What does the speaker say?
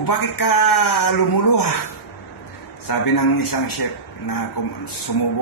Bakit ka lumuluha? Sabi ng isang chef na sumubo.